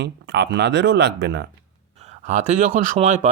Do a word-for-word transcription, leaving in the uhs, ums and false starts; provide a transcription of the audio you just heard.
আপনাদেরও লাগবে না। হাতে যখন সময় পাই।